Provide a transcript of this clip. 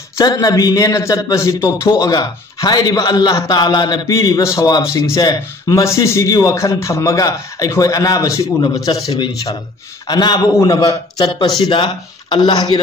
ꯆꯠꯅꯕꯤꯅꯦꯅ ꯆꯠꯄꯁꯤ ꯇꯣꯛꯊꯣꯛꯑꯒ, ꯍꯥꯏꯔꯤꯕ ꯑꯜꯂꯥꯍ ꯇꯥꯂꯥꯅ ꯄꯤꯔꯤꯕ ꯁꯋꯥꯕꯁꯤꯡꯁꯦ, ꯃꯁꯤꯁꯤꯒꯤ ꯋꯥꯈꯜ ꯊꯝꯃꯒ ꯑꯩꯈꯣꯏ ꯑꯅꯥꯕꯁꯤ ꯎꯅꯕ ꯆꯠꯁꯦꯕ, ꯏꯟꯁꯥ ꯑꯜꯂꯥꯍ꯫ ꯑꯅꯥꯕ ꯎꯅꯕ ꯆꯠꯄꯁꯤꯗ ꯑꯜꯂꯥꯍꯒꯤ